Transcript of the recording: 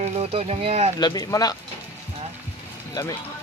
Luto nyo yan. Lami man na. Ha? Lami.